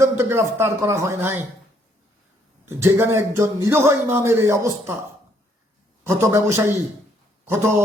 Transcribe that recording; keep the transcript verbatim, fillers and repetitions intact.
গ্রেফতার করা হয় নাই। যেখানে একজন নিরীহ ইমামের এই অবস্থা, কত ব্যবসায়ী, কত।